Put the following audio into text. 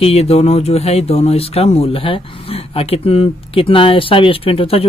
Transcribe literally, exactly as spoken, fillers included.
ये दोनों जो है, ये दोनों इसका मूल है। आ कितना कितना ऐसा भी स्टूडेंट होता है जो।